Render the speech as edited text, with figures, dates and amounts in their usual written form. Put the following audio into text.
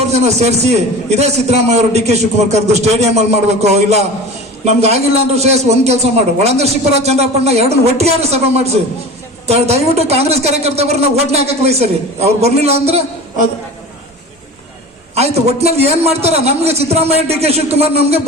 ಜನ ಸೇರಿಸಿ ಇದೇ ಸಿದ್ದರಾಮಯ್ಯ ಅವರು DK Shivakumar ಕರೆದು ಸ್ಟೇಡಿಯಂ ಅಲ್ಲಿ ಮಾಡಬೇಕು. ಇಲ್ಲ ನಮ್ಗೆ ಆಗಿಲ್ಲ ಅಂದ್ರೆ ಶ್ರೇಯಸ್ ಒಂದ್ ಕೆಲಸ ಮಾಡು, ಒಳಂದರ್ಶಿಪುರ ಚಂದ್ರಪಟ್ಟಣ ಎರಡನ್ನ ಒಟ್ಟಿಗೆ ಯಾರು ಸಭೆ ಮಾಡಿಸಿ. ದಯವಿಟ್ಟು ಕಾಂಗ್ರೆಸ್ ಕಾರ್ಯಕರ್ತವರು ನಾವು ಓಟ್ನ ಹಾಕಕ್ಲ ಈ ಸರಿ. ಅವ್ರು ಬರ್ಲಿಲ್ಲ ಅಂದ್ರೆ ಅದು ಆಯ್ತು. ಒಟ್ಟಿನಲ್ಲಿ ಏನ್ ಮಾಡ್ತಾರ ನಮ್ಗೆ ಸಿದ್ದರಾಮಯ್ಯ DK Shivakumar ನಮ್ಗೆ.